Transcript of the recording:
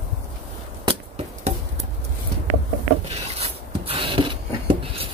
(no speech)